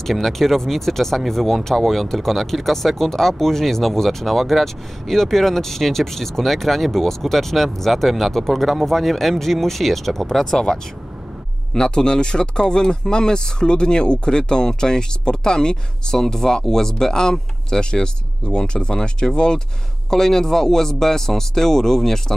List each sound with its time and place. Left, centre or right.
0.0 s a man's voice: centre